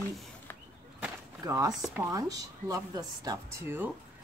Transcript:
Gauze sponge. Love this stuff too.